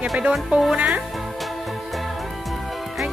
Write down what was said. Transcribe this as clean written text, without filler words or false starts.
อย่าไปโดนปูนะ